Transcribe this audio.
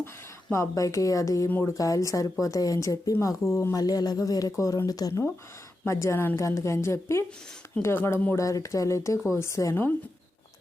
మా అబ్బాయికి అది 3 కాయలు సరిపోతాయి అని చెప్పి మాకు మళ్ళీ ఎలాగో వేరే కూర వండుతాను మధ్యాహ్నానికి, అందుకని చెప్పి ఇంకా అక్కడ 3 అరటికాయలు అయితే కోసాను.